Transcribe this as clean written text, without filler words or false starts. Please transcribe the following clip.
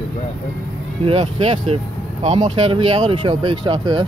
Yes, they've almost had a reality show based off this.